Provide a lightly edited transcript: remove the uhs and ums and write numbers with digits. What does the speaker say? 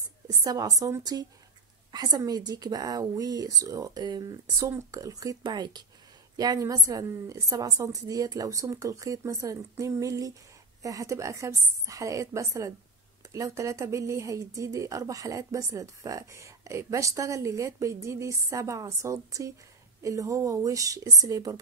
ال7 سنتي حسب ما يديكي بقى وسمك الخيط معاكي. يعني مثلا ال7 سنتي ديت لو سمك الخيط مثلا 2 ملي هتبقى 5 حلقات مثلا، لو 3 ملي هيديني 4 حلقات مثلا. فبشتغل لغاية ما يديني 7 سنتي اللي هو وش ال slipper.